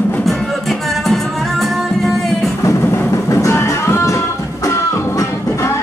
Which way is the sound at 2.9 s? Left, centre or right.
Left.